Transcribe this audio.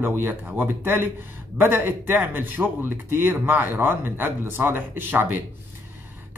أولوياتها، وبالتالي بدأت تعمل شغل كتير مع إيران من أجل صالح الشعبين.